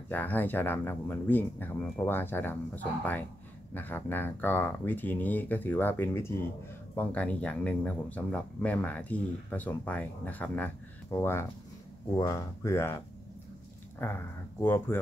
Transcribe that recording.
จะให้ชาดำนะผมมันวิ่งนะครับเพราะว่าชาดำผสมไปนะครับนะก็วิธีนี้ก็ถือว่าเป็นวิธีป้องกันอีกอย่างหนึ่งนะผมสำหรับแม่หมาที่ผสมไปนะครับนะเพราะว่า กลัวเผื่อ